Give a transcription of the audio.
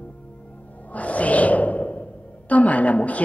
Así, toma a la mujer.